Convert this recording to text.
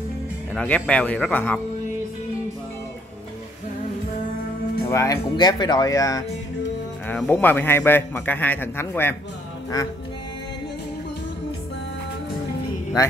Nó ghép beo thì rất là hợp. Và em cũng ghép với đôi 432B MK2 thần thánh của em. Đây.